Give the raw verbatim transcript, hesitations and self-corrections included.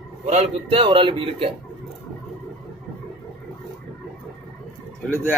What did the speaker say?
ஒரு ஆள் குத்த, ஒரு ஆள் இப்படி இழுக்க. இழுத்து.